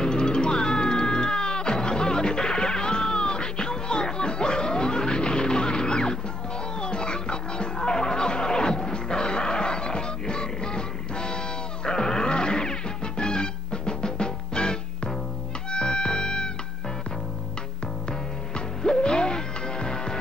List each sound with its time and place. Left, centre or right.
0.0 s music: left
7.8 s music: centre
11.8 s music: centre
12.3 s music: left
18.8 s music: left